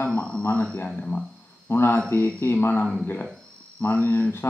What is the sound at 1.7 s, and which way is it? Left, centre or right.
Speech, left.